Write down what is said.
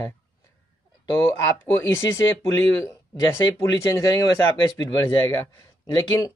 तो आपको इसी से पुली, जैसे ही पुली चेंज करेंगे वैसे आपका स्पीड बढ़ जाएगा। लेकिन।